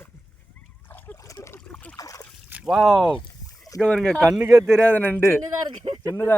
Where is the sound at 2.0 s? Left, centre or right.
Left.